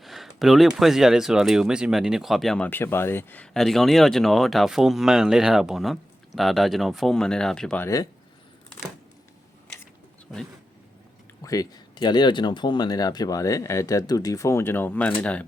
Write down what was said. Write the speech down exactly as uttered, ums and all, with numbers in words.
ဘယ်လိုလေးဖွဲ့စည်းရလဲဆိုတာလေးကိုမိတ်ဆွေများဒီနေ့ခွာပြမှာဖြစ်ပါတယ်အဲဒီကောင်လေးကတော့ကျွန်တော်ဒါဖုန်းမှန်လဲထားတာပေါ့နော်ဒါဒါကျွန်တော်ဖုန်းမှန်လဲထားဖြစ်ပါတယ် sorry okay ဒီဟာလေးတော့ကျွန်တော်ဖုန်းမှန်လဲထားဖြစ်ပါတယ်အဲဒါသူဒီဖုန်းကိုကျွန်တော်မှန်လဲထားတယ်။